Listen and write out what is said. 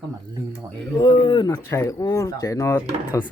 Noj tshais ub tsev no thaum.